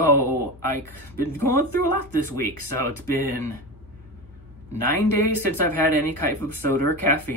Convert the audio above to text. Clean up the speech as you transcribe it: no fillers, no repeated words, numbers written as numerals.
So I've been going through a lot this week. So it's been 9 days since I've had any type of soda or caffeine.